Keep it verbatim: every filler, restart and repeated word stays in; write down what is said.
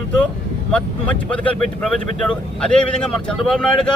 మంచి పథకాలు పెట్టి ప్రవేశపెట్టాడు. అదేవిధంగా మన చంద్రబాబు నాయుడు గారు.